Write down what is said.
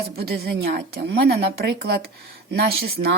Буде заняття. У мене, наприклад, на 16.